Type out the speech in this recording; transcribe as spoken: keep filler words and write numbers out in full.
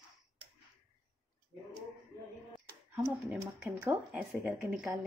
हम अपने मक्खन को ऐसे करके निकाल।